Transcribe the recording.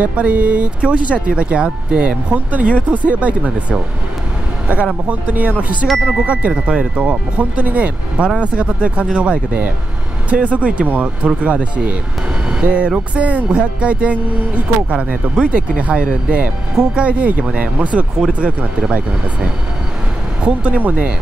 やっぱり教習車っていうだけあって、本当に優等生バイクなんですよ。だからもう本当にひし形の五角形で例えると、もう本当にね、バランス型っていう感じのバイクで、低速域もトルクがあるし、で、6500回転以降からね、VTEC に入るんで、高回転域もね、ものすごく効率が良くなってるバイクなんですね。本当にもうね、